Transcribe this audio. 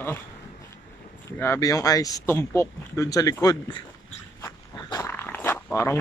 Oh. Grabe yung ice tumpok dun sa likod. Parang